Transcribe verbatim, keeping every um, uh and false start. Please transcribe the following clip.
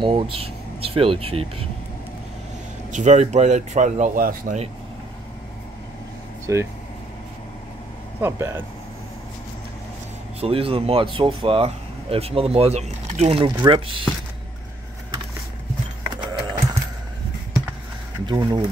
Modes. It's fairly cheap. It's very bright. I tried it out last night. See? It's not bad. So these are the mods so far. I have some other mods. I'm doing new grips. Uh, I'm doing new